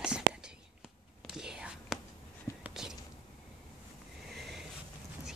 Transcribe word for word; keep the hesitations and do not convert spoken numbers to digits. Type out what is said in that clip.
I said that to you. Yeah. Kitty.